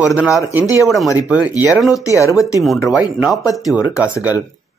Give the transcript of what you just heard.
ஒரு தினார் இந்தியாவோட மதிப்பு 263 ரூபாய் 41 காசுகள்.